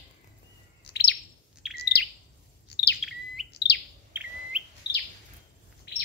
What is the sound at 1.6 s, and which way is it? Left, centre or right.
Chirp, centre.